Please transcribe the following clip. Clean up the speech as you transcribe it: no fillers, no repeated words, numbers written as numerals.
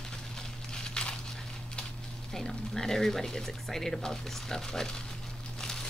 I know, not everybody gets excited about this stuff, but.